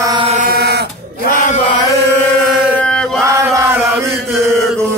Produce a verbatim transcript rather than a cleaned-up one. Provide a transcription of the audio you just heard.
Bye bye, bye bye.